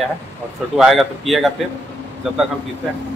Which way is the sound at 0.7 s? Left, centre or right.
Centre.